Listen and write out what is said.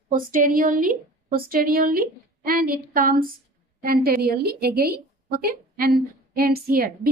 Posteriorly, posteriorly, and it comes anteriorly again, okay, and ends here.